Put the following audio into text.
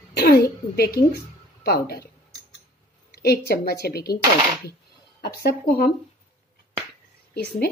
Baking powder, 1 चम्मच है baking powder भी। अब सबको हम इसमें।